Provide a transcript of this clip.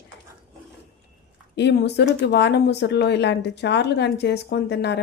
ఈ ముసురుకి వాన ముసురులో ఇలాంటి చారులు కానీ చేసుకొని తిన్నారు.